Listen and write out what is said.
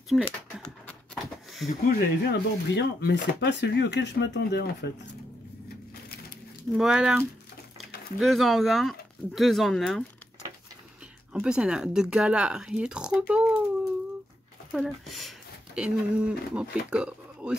Tu me l'as. Du coup, j'avais vu un bord brillant, mais c'est pas celui auquel je m'attendais en fait. Voilà. Deux en un, deux en un. En plus, il y en a de Galar. Il est trop beau. Voilà. Et mon pico.